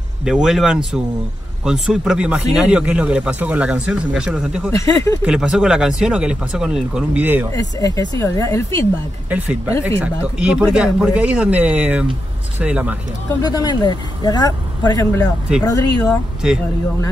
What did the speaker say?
Devuelvan con su propio imaginario qué es lo que le pasó con la canción, se me cayeron los anteojos, qué le pasó con la canción o qué les pasó con un video. Es que sí, el feedback. El feedback, exacto. Y porque ahí es donde sucede la magia. Completamente. Y acá, por ejemplo, Rodrigo, un